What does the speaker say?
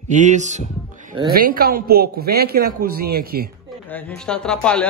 Isso. É. Vem cá um pouco, vem aqui na cozinha aqui. A gente tá atrapalhando.